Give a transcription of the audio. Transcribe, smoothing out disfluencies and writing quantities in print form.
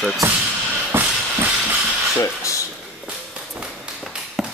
6. 6.